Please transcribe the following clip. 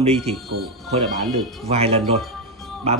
Đi thì cũng Khôi đã bán được vài lần rồi.